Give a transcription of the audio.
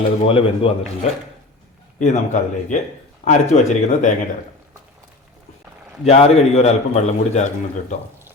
നല്ലതുപോലെ വെന്ത് വന്നിട്ടുണ്ട്. ഇനി നമുക്കതിലേക്ക് അരച്ചു വച്ചിരിക്കുന്നത് തേങ്ങ ചേർക്കാം. ജാറ് കഴുകി ഒരല്പം വെള്ളം കൂടി ചേർക്കുന്നുണ്ട് കേട്ടോ.